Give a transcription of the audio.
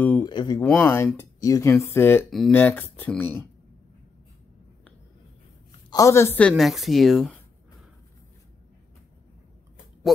If you want, you can sit next to me. I'll just sit next to you.